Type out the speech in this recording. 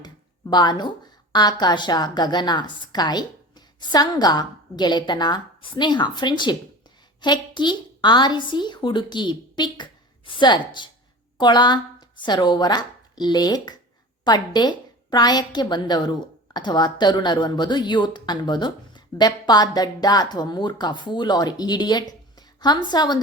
ಬಾನು ಆಕಾಶ, ಗಗನ, sky. ಸಂಘ ಗೆಳೆತನ, ಸ್ನೇಹ, friendship. ಹೆಕ್ಕಿ ಆರಿಸಿ ಹುಡುಕಿ, ಪಿಕ್, ಸರ್ಚ್. ಕೊಳ ಸರೋವರ, ಲೇಕ್. ಪಡ್ಡೆ ಪ್ರಾಯಕ್ಕೆ ಬಂದವರು ಅಥವಾ ತರುಣರು ಅನ್ಬೋದು, ಯೂತ್ ಅನ್ಬೋದು. ಬೆಪ್ಪ ದಡ್ಡ ಅಥವಾ ಮೂರ್ಖ, pool R idiot. ಹಂಸ ಒಂದು.